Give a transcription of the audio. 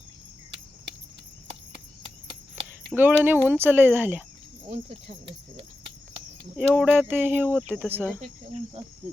गवळणी उंच लय झाल्या. उंच छान दिसते. एवढ्या ते हे होते तसं. त्यापेक्षा उंच असते.